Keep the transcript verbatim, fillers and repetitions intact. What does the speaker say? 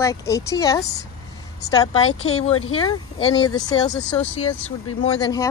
A T S. Stop by Kaywood here. Any of the sales associates would be more than happy.